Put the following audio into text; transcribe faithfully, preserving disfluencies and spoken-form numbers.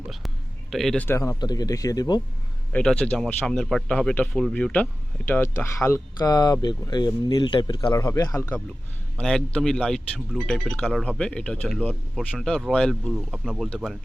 তো এই ড্রেসটা এখন আপনাদেরকে দেখিয়ে দিব। এটা হচ্ছে জামার সামনের পার্টটা হবে, এটা ফুল ভিউটা। এটা হালকা বেগুন নীল টাইপের কালার হবে, হালকা ব্লু, মানে একদমই লাইট ব্লু টাইপের কালার হবে। এটা হচ্ছে লোয়ার পোর্শনটা রয়্যাল ব্লু আপনারা বলতে পারেন।